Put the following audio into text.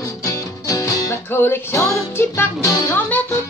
Ma collection de petits pardons, non mais faut